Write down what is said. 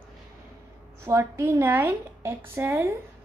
49 XL.